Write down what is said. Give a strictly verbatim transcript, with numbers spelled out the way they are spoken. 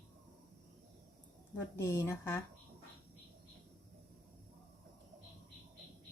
รสดีนะคะ